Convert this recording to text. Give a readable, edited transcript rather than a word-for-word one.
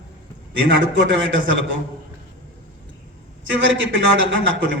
నేను అడుక్కోవటం ఏంటి అసలు? చివరికి పిల్లాడన్నా నాకు కొన్ని